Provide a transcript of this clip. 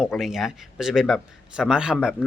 6 อะไรเงี้ย มันจะเป็นแบบสามารถทำแบบ